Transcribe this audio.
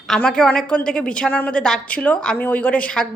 আমাকে অনেকক্ষণ থেকে বিছানার মধ্যে ডাকছিল, আমি ওই ঘরে শাক।